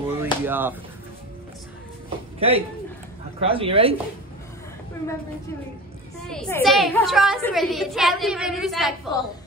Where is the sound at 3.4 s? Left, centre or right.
Centre.